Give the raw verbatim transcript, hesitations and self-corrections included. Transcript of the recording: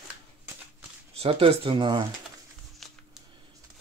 Соответственно,